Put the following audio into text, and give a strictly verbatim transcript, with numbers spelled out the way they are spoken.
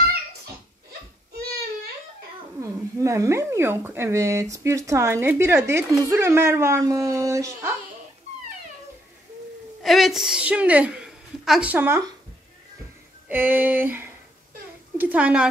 Hmm, memem yok. Evet, bir tane, bir adet muzur Ömer varmış. Ah. Evet, şimdi akşama ee, iki tane.